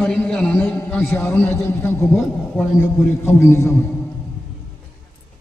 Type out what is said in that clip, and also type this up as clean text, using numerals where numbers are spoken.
जानानै गांसे आर'नाइजों बिथांखौबो बरायनो गुरै खावलायनाय जाबाय।